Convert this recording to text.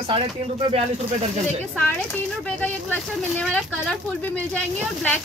3.5 रुपए 42 रुपए दर्जन। देखिए 3.5 रुपए का ये क्लचर मिलने वाला है, कलरफुल भी मिल जाएंगे और ब्लैक।